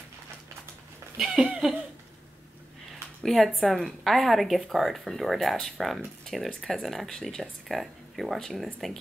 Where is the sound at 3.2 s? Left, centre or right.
Centre.